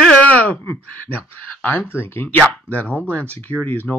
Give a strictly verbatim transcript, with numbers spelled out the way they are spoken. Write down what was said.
Now, I'm thinking, yeah, that Homeland Security is no